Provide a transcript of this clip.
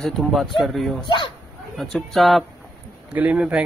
से तुम बात कर रही हो। हाँ, चुपचाप गली में फेंक।